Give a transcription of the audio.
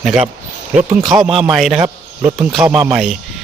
นะครับ รถเพิ่งเข้ามาใหม่นะครับ รถเพิ่งเข้ามาใหม่